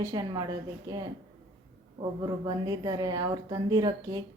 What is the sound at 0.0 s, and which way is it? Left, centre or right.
A woman's voice, centre.